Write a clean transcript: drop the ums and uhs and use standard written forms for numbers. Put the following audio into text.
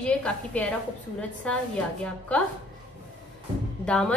ये काफ़ी प्यारा खूबसूरत सा ये आ गया आपका दामन।